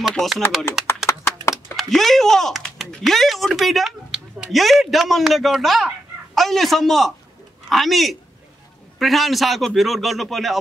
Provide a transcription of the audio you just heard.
घोषणा गर्यो। यही हो, यही उत्पीडन, यही दमनले गर्दा अहिलेसम्म हामी प्रधान शाहको विरोध गर्नुपर्ने।